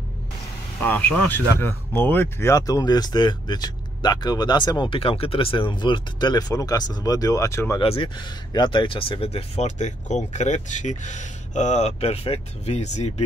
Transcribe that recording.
Așa, și dacă mă uit, iată unde este. Deci, dacă vă dați seama un pic cam cât trebuie să învârt telefonul ca să văd eu acel magazin, iată aici se vede foarte concret și perfect vizibil.